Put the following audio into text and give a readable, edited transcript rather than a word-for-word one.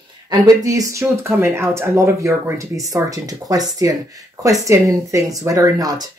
And with these truth coming out, a lot of you are going to be starting to questioning things, whether or not